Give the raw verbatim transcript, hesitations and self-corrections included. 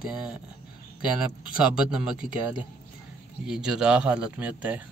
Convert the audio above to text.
हैं, कहना साबुत नमक ही कह लें, ये जो रा हालत में होता है।